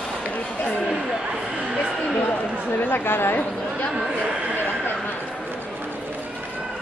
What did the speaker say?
Es tímido. Se le ve la cara, ¿eh? Cuando lo llamo, se levanta de mano.